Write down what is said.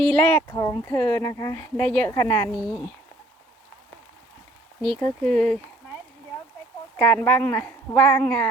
ปีแรกของเธอนะคะ ได้เยอะขนาดนี้ นี่ก็คือ การว่างนะว่างงาน